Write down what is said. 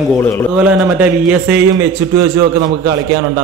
ഗോളുകൾ. അതുപോലെ തന്നെ മറ്റേ VSAയും H2H ഒക്കെ നമുക്ക് കളിക്കാനുണ്ട്.